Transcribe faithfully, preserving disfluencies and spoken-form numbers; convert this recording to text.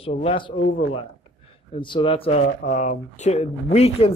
So less overlap. And so that's a um, weakens.